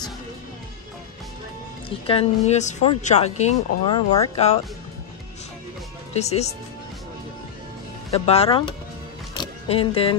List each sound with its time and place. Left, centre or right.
1.9 s speech: centre
6.1 s speech: centre
8.1 s speech: centre
9.4 s music: centre